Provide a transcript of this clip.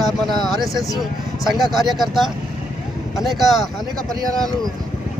మన ఆర్ఎస్ఎస్ సంఘ కార్యకర్త, అనేక అనేక పర్యాయాలు.